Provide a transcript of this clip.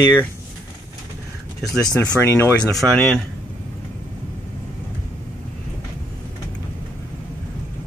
Here, just listening for any noise in the front end.